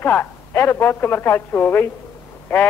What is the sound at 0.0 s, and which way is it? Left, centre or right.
Speech, left.